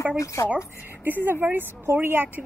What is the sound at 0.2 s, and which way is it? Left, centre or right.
Speech, left.